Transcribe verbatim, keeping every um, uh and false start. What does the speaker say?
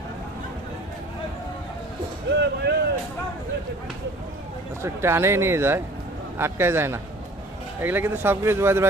দর্শক টানেই নিয়ে যায়, আটকায় যায় না। এগুলো কিন্তু সবগুলো জুবাইদ ভাই।